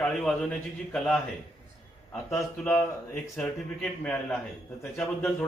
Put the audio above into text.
टाळी वाजवण्याची जी कला आहे, आताच तुला एक सर्टिफिकेट मिळालेलं आहे, तर त्याच्याबद्दल थोडं.